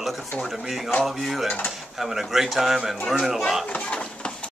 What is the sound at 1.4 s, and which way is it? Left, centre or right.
Speech, left.